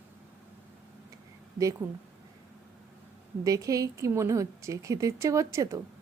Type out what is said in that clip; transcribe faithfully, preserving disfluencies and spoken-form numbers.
দেখুন, দেখেই কি মনে হচ্ছে, খেতে ইচ্ছে করছে তো?